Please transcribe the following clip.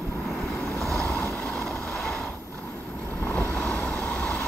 (no speech)